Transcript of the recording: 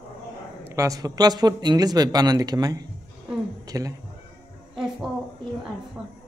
Class 4, class 4 English bai banan di khe mai? Khe le? FOUR, four.